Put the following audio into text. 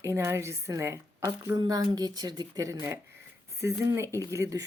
Enerjisine, aklından geçirdiklerine, sizinle ilgili